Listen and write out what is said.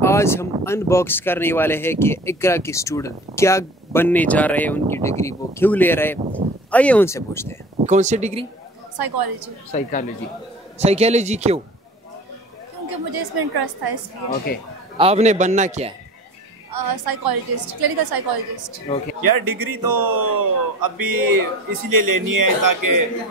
आज हम अनबॉक्स करने वाले हैं कि इकरा के स्टूडेंट क्या बनने जा रहे हैं, उनकी डिग्री वो क्यों ले रहे हैं। आइए उनसे पूछते हैं। कौन सी degree? Psychology. Psychology. Psychology क्यों? क्योंकि मुझे इसमें इंटरेस्ट था इसलिए। ओके, आपने बनना क्या है? Psychologist, clinical psychologist. Okay. यार डिग्री तो अभी इसीलिए लेनी है ताकि।